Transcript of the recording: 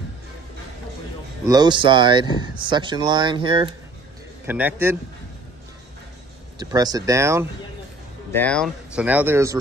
Low side suction line here, connected. Depress it down, down. So now there's